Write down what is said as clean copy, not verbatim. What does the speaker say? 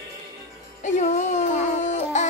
Ayo.